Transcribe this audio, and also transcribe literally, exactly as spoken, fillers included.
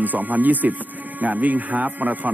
สองพันยี่สิบ งานวิ่งฮาล์ฟมาราธอน